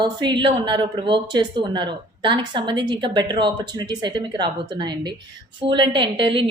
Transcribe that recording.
ఫీల్డ్లో ఉన్నారో, ఇప్పుడు వర్క్ చేస్తూ ఉన్నారో దానికి సంబంధించి ఇంకా బెటర్ ఆపర్చునిటీస్ అయితే మీకు రాబోతున్నాయండి. ఫూల్ అంటే ఎంటైర్లీ.